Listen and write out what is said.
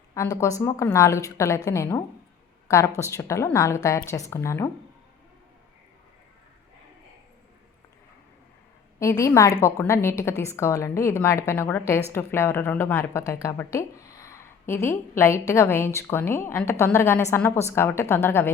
అందుకోసం ఒక 4 చుట్టలు అయితే నేను కారపూస చుట్టలు 4 తయారు చేసుకున్నాను. ఇది మాడిపోకుండా నీట్గా తీసుకోవాలండి. ఇది మాడిపోయినా కూడా టేస్ట్ ఫ్లేవర్ రెండు మారిపోతాయి కాబట్టి ఇది లైట్గా వేయించుకొని, అంటే తొందరగానే సన్నపూస కాబట్టి తొందరగా.